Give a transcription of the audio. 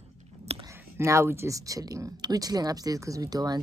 Now we're just chilling. We're chilling upstairs because we don't want.